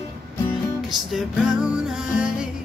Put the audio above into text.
'Cause the brown eyes.